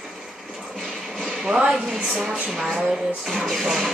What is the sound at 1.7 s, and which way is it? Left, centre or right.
Speech, centre.